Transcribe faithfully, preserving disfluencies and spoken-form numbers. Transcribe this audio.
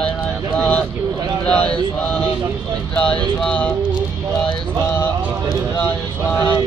સ્વાહા, ઇન્દ્રાય સ્વાહા, ઇન્દ્રાય સ્વાહા, ઇન્દ્રાય સ્વાહા, ઇન્દ્રાય સ્વાહા.